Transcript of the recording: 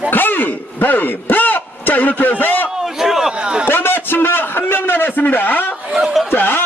가위바위보! 자, 이렇게 해서 꼬마 친구 한 명 남았습니다. 자.